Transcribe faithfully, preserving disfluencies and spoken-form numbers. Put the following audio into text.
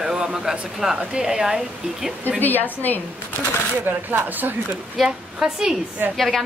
Jo om at gøre sig klar, og det er jeg ikke. Det er fordi, jeg er sådan en. Du kan godt lide at gøre dig klar, og så hygger du. Ja, præcis. Ja. Jeg vil gerne.